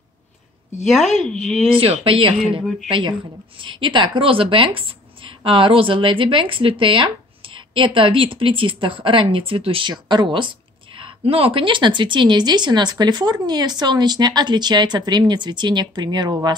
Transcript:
Я здесь. Все, поехали, девочки. Поехали. Итак, роза Бэнкс, роза Леди Бэнкс, Лютея. Это вид плетистых раннецветущих роз. Но, конечно, цветение здесь у нас в Калифорнии солнечное отличается от времени цветения, к примеру, у вас.